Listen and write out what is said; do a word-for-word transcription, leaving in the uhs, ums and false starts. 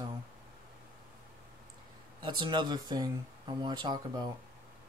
That's another thing I want to talk about.